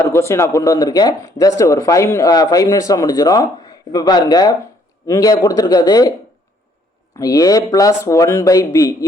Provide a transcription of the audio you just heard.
Question நான் கொண்டு வந்திருக்கேன். ஜஸ்ட் ஒரு 5 மினிட்ஸில் முடிஞ்சிடும். இப்போ பாருங்கள், இங்கே கொடுத்துருக்கிறது a plus 1 by b.